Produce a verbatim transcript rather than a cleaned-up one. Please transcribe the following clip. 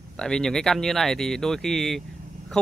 Tại vì những cái căn như này thì đôi khi.